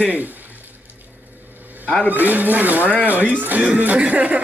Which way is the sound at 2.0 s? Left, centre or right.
Right.